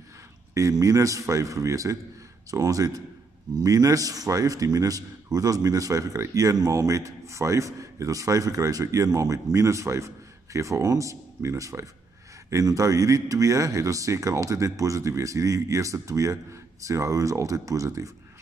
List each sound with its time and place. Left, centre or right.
0.6 s speech: right